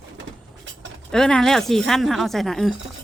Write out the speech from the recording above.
เออ นั่นแล้วสี่คัน เอาใส่น่ะ เออ